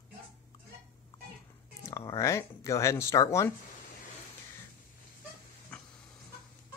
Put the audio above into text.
All right, go ahead and start one.